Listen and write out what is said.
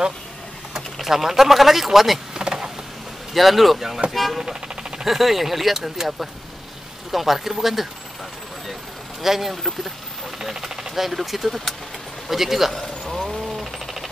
Sama ntar makan lagi kuat nih. Jalan dulu. Jangan nasi dulu, Pak. Yang ngelihat nanti apa? Tukang parkir bukan tuh? Ojek. Enggak, ini yang duduk itu. Ojek. Enggak, yang duduk situ tuh. Ojek juga. Oh.